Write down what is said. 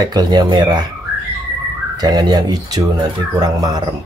Segelnya merah, jangan yang hijau, nanti kurang marem.